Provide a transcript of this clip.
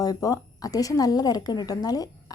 പോയപ്പോൾ അത്യാവശ്യം നല്ല തിരക്കുണ്ട് കേട്ടോ. എന്നാൽ